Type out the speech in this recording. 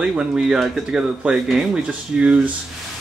When we get together to play a game, we just use